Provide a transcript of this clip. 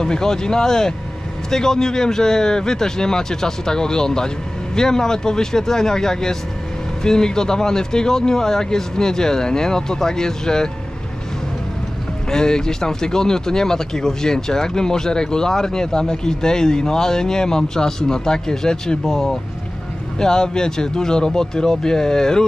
Wychodzi, no ale w tygodniu wiem, że wy też nie macie czasu tak oglądać. Wiem nawet po wyświetleniach, jak jest filmik dodawany w tygodniu, a jak jest w niedzielę, nie? No to tak jest, że gdzieś tam w tygodniu to nie ma takiego wzięcia. Jakby może regularnie, tam jakieś daily, no ale nie mam czasu na takie rzeczy, bo ja, wiecie, dużo roboty robię.